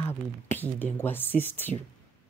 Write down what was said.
How e be, dem go assist you.